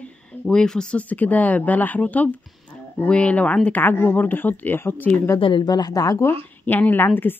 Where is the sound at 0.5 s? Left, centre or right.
Centre.